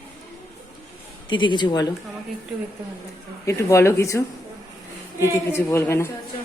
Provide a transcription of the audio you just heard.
দিদি কিছু বলো। আমাকে একটু দেখতে ভালো লাগছে। একটু বলো কিছু। দিদি কিছু বলবে না।